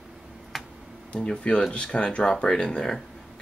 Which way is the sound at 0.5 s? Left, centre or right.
Centre.